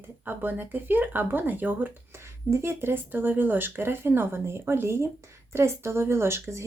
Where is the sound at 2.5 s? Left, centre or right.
Right.